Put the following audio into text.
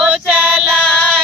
चला।